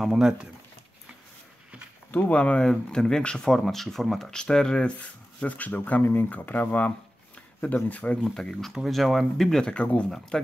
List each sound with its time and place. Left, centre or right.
0.0 s speech: centre
2.0 s speech: left
3.5 s speech: centre
4.9 s speech: left
8.2 s speech: centre